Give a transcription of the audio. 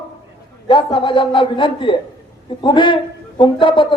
या समाजांना विनंती आहे की तुम्ही तुमच्या पद्धतीने.